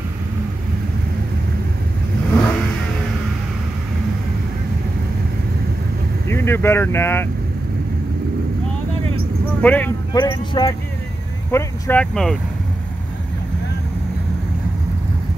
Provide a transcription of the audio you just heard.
You can do better than that. No, I'm not gonna Put it in track mode.